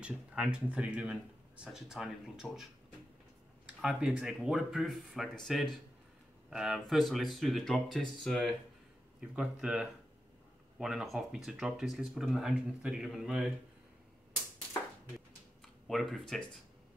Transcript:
130 lumen, such a tiny little torch. IPX8 waterproof, like I said. First of all, let's do the drop test. So you've got the 1.5 meter drop test. Let's put on the 130 lumen mode. Waterproof test.